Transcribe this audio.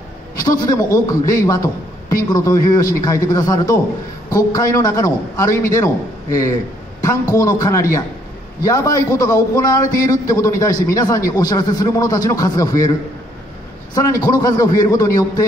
一つでも多く令和とピンクの投票用紙に書いてくださると、国会の中のある意味での、炭鉱のカナリア、やばいことが行われているってことに対して皆さんにお知らせする者たちの数が増える。さらにこの数が増えることによって。